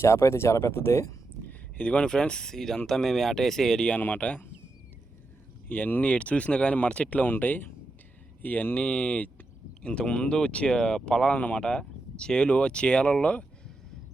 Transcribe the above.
చేప అయితే చాలా పెద్దది. ఇదిగోండి ఫ్రెండ్స్, ఇదంతా మేము వేట వేసే ఏరియా అనమాట. ఇవన్నీ ఎటు చూసినా కానీ మర్ర చెట్లు ఉంటాయి. ఇవన్నీ ఇంతకుముందు పొలాలు అన్నమాట. చేలల్లో.